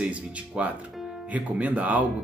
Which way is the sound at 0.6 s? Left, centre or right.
Right.